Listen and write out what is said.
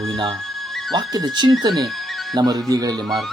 ವಾಕ್ಯದ ಚಿಂತನೆ ನಮ್ಮ ಹೃದಯಗಳಲ್ಲಿ.